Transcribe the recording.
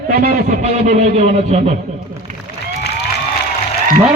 તમારા સફાયા બોલાવી દેવાના છે અંદર.